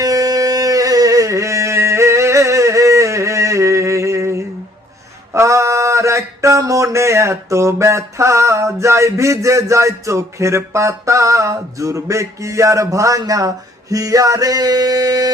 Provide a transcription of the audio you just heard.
আর একটা মনে এত ব্যথা, যায় ভিজে যায় চোখের পাতা, জুড়বে কি আর ভাঙা হিয়ারে।